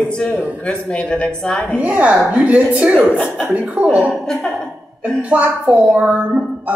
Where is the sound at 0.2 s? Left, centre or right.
Centre.